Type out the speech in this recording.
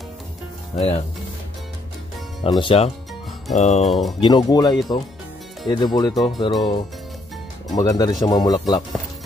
Ayan. Ano siya? Ginugulay ito. Edible ito, pero maganda rin siya mamulaklak.